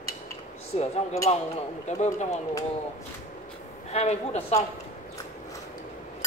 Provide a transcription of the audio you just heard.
Sửa xong cái vòng, một cái bơm trong vòng độ 20 phút là xong.